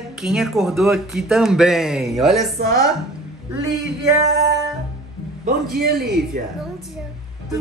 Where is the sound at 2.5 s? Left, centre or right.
Right.